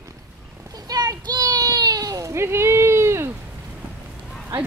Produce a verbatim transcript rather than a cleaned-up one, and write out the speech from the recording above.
Turkey! Woohoo! I